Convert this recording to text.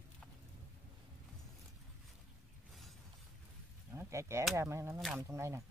Nó chẻ chẻ ra nó nằm trong đây nè.